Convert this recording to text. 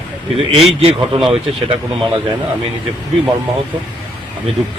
কিন্তু এই যে ঘটনা হয়েছে সেটা কোনো মানা যায় না। আমি নিজে খুবই মর্মাহত, আমি দুঃখিত।